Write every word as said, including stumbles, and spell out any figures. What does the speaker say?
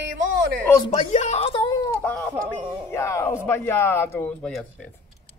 Limone. Ho sbagliato! Mamma mia! Ho sbagliato! Ho sbagliato, aspetta.